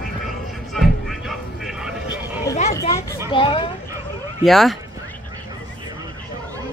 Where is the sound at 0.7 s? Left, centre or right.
Centre.